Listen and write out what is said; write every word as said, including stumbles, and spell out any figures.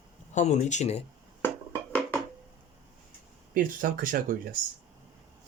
Hamurun içine bir tutam kaşar koyacağız.